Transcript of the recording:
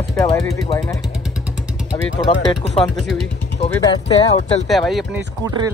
क्या भाई ऋतिक भाई ने अभी थोड़ा पेट को शांति सी हुई, तो अभी बैठते हैं और चलते हैं भाई अपनी स्कूटरी।